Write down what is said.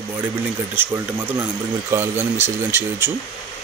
Body building కట్టించుకోవాలంటే మాత్రం నా నెంబర్కి మీరు కాల్ కానీ మెసేజ్ కానీ చేయొచ్చు.